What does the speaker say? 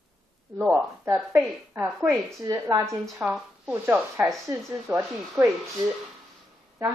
裸的背跪姿拉筋操。步骤：采四肢着地跪姿，然。